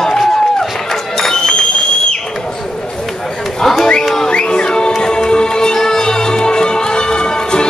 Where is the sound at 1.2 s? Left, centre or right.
Centre.